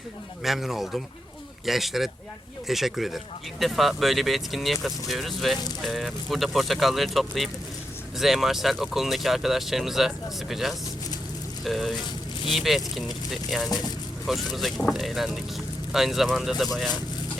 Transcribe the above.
Memnun oldum. Gençlere teşekkür ederim. İlk defa böyle bir etkinliğe katılıyoruz ve burada portakalları toplayıp Z Marcel okulundaki arkadaşlarımıza sıkacağız. İyi bir etkinlikti yani, hoşumuza gitti, eğlendik. Aynı zamanda da bayağı